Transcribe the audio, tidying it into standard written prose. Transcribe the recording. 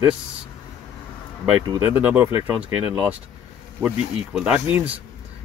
This by 2, then the number of electrons gained and lost would be equal. That means